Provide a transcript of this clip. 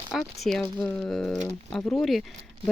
Акція в Аврорі.